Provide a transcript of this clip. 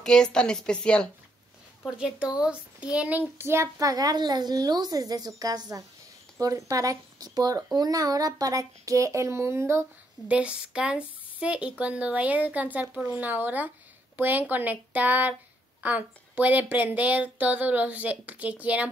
Qué es tan especial? Porque todos tienen que apagar las luces de su casa por una hora para que el mundo descanse, y cuando vaya a descansar por una hora pueden conectar, pueden prender todos los que quieran.